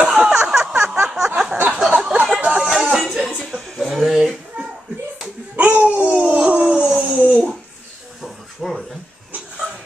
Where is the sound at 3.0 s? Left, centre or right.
Centre.